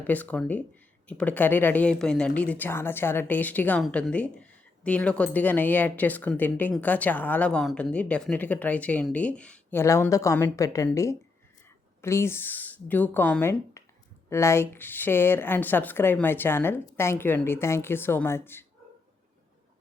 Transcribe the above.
కలిపేసుకోండి. ఇప్పుడు curry ready అయిపోయిందండి. ఇది చాలా చాలా టేస్టీగా ఉంటుంది. దీనిలో కొద్దిగా నెయ్యి యాడ్ చేసుకుని తింటే ఇంకా చాలా బాగుంటుంది. డెఫినెట్గా ట్రై చేయండి. ఎలా ఉందో కామెంట్ పెట్టండి. Please do comment, like, share and subscribe my channel. Thank you అండి. Thank you so much.